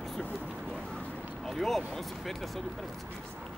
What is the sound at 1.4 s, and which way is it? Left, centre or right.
Speech, centre.